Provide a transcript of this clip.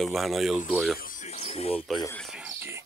Vähän ajeltua ja tuolta ja.